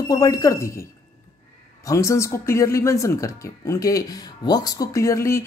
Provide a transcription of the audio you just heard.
Provide कर दी गई, functions को क्लियरली मेंशन करके, उनके वर्क्स को क्लियरली।